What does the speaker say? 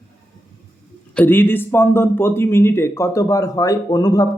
হৃদস্পন্দন প্রতি মিনিটে কতবার হয় অনুভব?